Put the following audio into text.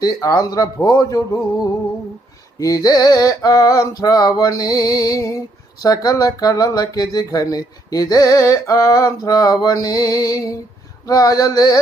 ఆంధ్రభోజుడు. ఇదే ఆంధ్రావని సకల కళలకిది ఘని, ఇదే ఆంధ్రావని రాయలే.